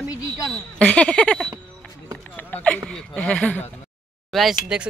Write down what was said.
Editor है। Guys देख।